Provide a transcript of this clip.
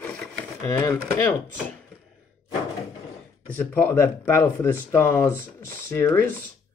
And out. This is part of their Battle for the Stars series.